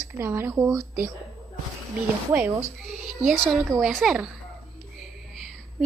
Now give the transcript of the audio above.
Grabar juegos de videojuegos y eso es lo que voy a hacer.